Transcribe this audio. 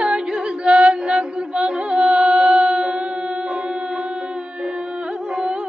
Gözlərinə qurban.